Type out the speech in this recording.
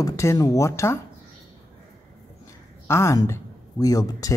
Obtain water and we obtain.